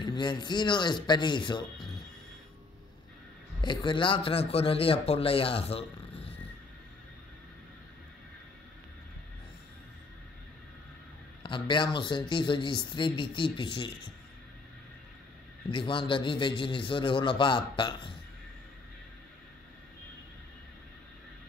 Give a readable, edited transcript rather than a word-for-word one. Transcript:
Il bianchino è sparito e quell'altro è ancora lì appollaiato. Abbiamo sentito gli strilli tipici di quando arriva il genitore con la pappa.